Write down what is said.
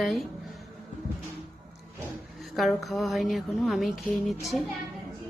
কারোর খাওয়া হয়নি এখনও, আমি খেয়ে নিচ্ছি।